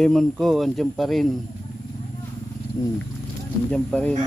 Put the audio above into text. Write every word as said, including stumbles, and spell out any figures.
Lemon ko, andyan pa rin. Hmm. Andyan pa rin.